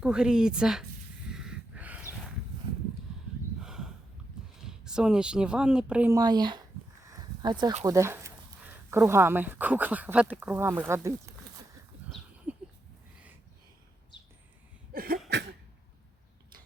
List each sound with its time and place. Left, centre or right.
0.0 s speech: centre
1.3 s snort: centre
3.6 s a sound: centre
4.8 s speech: centre
12.5 s a sound: centre
14.9 s cough: right